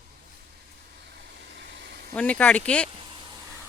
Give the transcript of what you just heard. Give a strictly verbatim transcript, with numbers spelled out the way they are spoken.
ఉన్ని కాడికి.